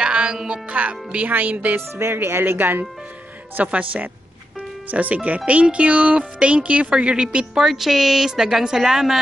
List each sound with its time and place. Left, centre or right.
0.0 s music: centre
0.5 s speech: right
1.8 s speech: right
2.2 s speech: right
3.6 s speech: right
7.5 s a woman's voice: centre